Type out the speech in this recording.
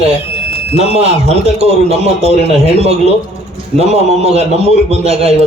ನಮ್ಮ ಹಂತಕವರು ನಮ್ಮ ತವರಿನ ಹೆಣ್ಮಗಳು, ನಮ್ಮ ಮೊಮ್ಮಗ ನಮ್ಮೂರಿಗೆ ಬಂದಾಗ ಇವತ್ತು.